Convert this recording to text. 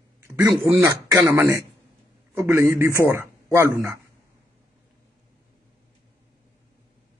Birin xunna kanama nɛ. Wo gbilen yi di fɔxɔ ra, wo a lu na.